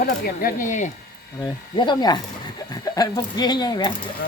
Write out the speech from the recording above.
เราเปลี่ยนเดี๋ยวนี้ อะไร เดี๋ยวเท่าเนี่ย พวกยี่ไงแหม